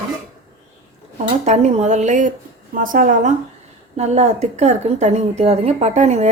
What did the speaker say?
அதனால் தண்ணி முதல்ல மசாலாலாம் நல்லா திக்காக இருக்குன்னு தண்ணி ஊற்றிடாதீங்க. பட்டாணி.